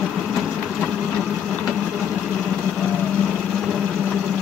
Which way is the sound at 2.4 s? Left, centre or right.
Centre.